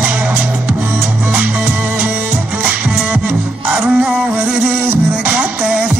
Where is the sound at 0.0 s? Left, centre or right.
Right.